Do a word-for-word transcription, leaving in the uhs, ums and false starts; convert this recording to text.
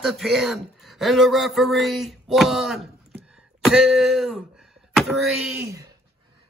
The pin and the referee. One, two, three.